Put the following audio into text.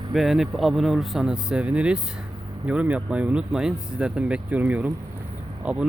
Beğenip abone olursanız seviniriz. Yorum yapmayı unutmayın. Sizlerden bekliyorum yorum. Abone.